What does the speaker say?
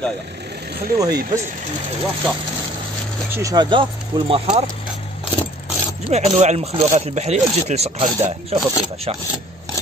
نخليوه يبس، نحيوه. الحشيش هذا والمحار، جميع أنواع المخلوقات البحرية تجي تلصق هكذا. شوفوا كيفاش.